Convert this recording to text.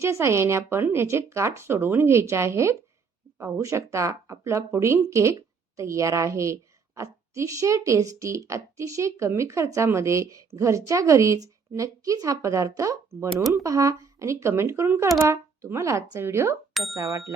साहाय्याने आपण याचे काठ सोडवून घ्यायचे आहेत. पाहू शकता, आपला पुडिंग केक तयार आहे. अतिशय टेस्टी, अतिशय कमी खर्चामध्ये घरच्या घरीच नक्कीच हा पदार्थ बनवून पहा आणि कमेंट करून कळवा तुम्हाला आजचा व्हिडिओ कसा वाटला.